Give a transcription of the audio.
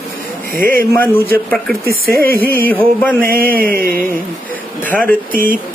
हे मनुज प्रकृति से ही हो बने, धरती।